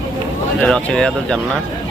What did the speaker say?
এটা হচ্ছে রিয়াদুল জান্নাহ।